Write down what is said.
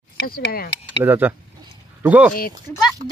सबसे पहले ले चाचा। रुको। एक।